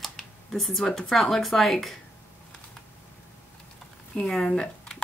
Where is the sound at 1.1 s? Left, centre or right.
Centre.